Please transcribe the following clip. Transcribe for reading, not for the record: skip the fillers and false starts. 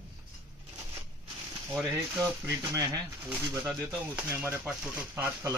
और एक प्रिंट में है, वो भी बता देता हूँ। उसमें हमारे पास टोटल 7 कलर।